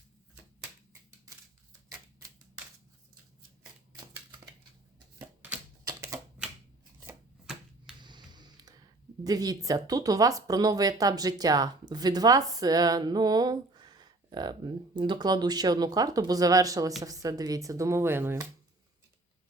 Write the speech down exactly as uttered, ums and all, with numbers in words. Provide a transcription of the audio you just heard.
Дивіться, тут у вас про новий етап життя. Від вас, ну, докладу ще одну карту, бо завершилося все, дивіться, домовиною.